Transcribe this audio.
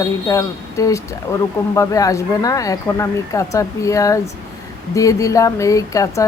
তরকারিটার test ওরকমভাবে আসবে না। এখন আমি কাঁচা পেঁয়াজ দিয়ে দিলাম। এই কাঁচা